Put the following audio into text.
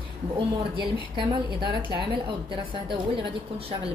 بأمور ديال المحكمة، لإدارة العمل او الدراسة. هذا هو اللي غادي يكون شاغل.